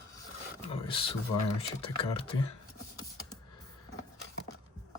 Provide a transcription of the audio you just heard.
Oj, suwają się te karty.